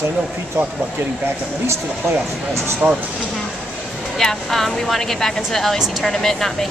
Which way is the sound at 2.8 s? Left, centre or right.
Right.